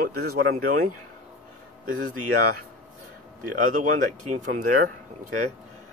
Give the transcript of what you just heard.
This is what I'm doing. This is the other one that came from there, okay?